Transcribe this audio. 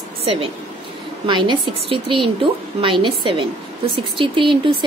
7, minus 63 into minus 7। तो 63 into